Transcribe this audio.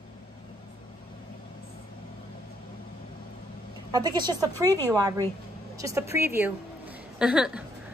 I think it's just a preview, Aubrey. Just a preview.